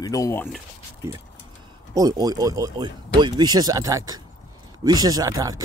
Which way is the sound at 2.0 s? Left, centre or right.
Centre.